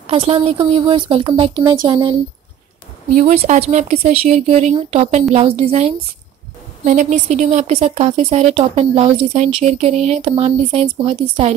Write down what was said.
अस्सलाम वालेकुम viewers, welcome back to my channel. Viewers, आज मैं आपके साथ शेयर कर रही हूँ top and blouse designs. मैंने अपनी इस वीडियो में आपके साथ काफ़ी सारे top and blouse design share करे हैं। तमाम डिज़ाइंस बहुत ही स्टाइलिश।